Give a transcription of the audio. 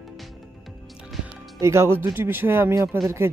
এই কাগজ দুটি বিষয়ে আমি আপনাদেরকে